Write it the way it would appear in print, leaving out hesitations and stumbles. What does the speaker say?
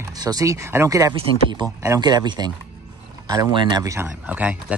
So see, I don't get everything, people. I don't get everything. I don't win every time, okay?